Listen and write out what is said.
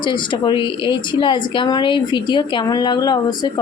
চেষ্টা করি। এই ছিল আজকে আমার এই ভিডিও, কেমন লাগলো অবশ্যই।